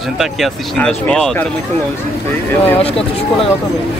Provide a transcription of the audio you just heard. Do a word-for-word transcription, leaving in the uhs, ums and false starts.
A gente tá aqui assistindo as, as fotos. Ficaram muito longe, não sei. Eu, eu acho que a tua ficou legal também.